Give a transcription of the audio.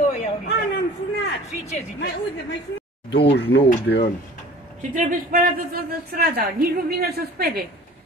An, am sunat. Și ce zice? Mai uite, mai sunat. 29 de ani. Și trebuie spălată toată strada, nici nu vine să spele.